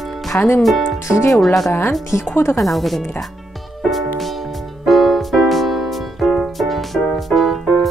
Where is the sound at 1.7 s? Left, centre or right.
Left.